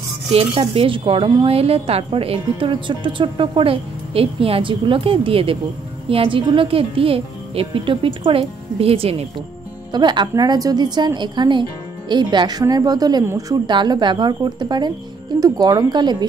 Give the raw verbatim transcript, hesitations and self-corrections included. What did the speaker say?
তেলটা বেশ গরম হয়ে এলে তারপর এর ভিতরে ছোট্ট ছোট্ট করে এই পেঁয়াজিগুলোকে দিয়ে দেব। পেঁয়াজিগুলোকে দিয়ে এপিটোপিট করে ভেজে নেব। তবে আপনারা যদি চান এখানে এই বেসনের বদলে মুসুর ডালও ব্যবহার করতে পারেন, কিন্তু গরমকালে।